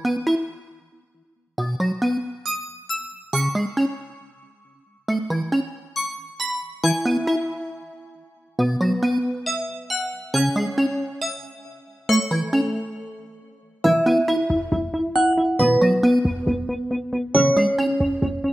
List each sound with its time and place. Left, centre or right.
0.0 s music: centre
1.5 s music: centre
5.0 s music: centre
8.5 s music: centre
10.9 s music: centre
12.1 s music: centre
13.8 s music: centre